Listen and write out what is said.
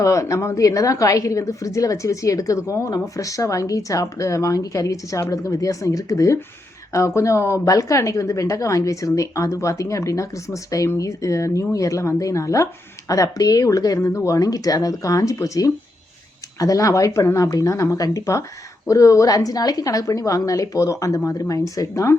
நம்ம வந்து என்னதான் காய்கறி வந்து ஃப்ரிட்ஜில் வச்சு வச்சு எடுக்கிறதுக்கும் நம்ம ஃப்ரெஷ்ஷாக வாங்கி கறி வச்சு சாப்பிட்றதுக்கும் வித்தியாசம் இருக்குது. கொஞ்சம் பல்காக அன்றைக்கி வந்து வெண்டைக்காய் வாங்கி வச்சுருந்தேன். அது பார்த்திங்க அப்படின்னா Christmas time new இயரில் வந்ததுனால அது அப்படியே உழுக இருந்து உணங்கிட்டு, அதாவது காஞ்சி போச்சு. அதெல்லாம் அவாய்ட் பண்ணணும் அப்படின்னா நம்ம கண்டிப்பாக ஒரு 5 நாளைக்கு கணக்கு பண்ணி வாங்கினாலே போதும். அந்த மாதிரி மைண்ட் செட் தான்.